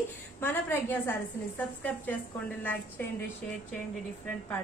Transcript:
మన ప్రజ్ఞా శారీస్ని సబ్స్క్రైబ్ చేసుకోండి, లైక్ చేయండి, షేర్ చేయండి. డిఫరెంట్.